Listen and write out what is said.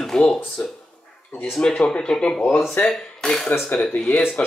Box जिसमें छोटे छोटे बॉल्स है, एक प्रेस करें तो ये इसका।